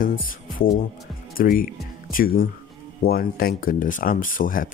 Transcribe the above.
4, 3, 2, 1. Thank goodness. I'm so happy.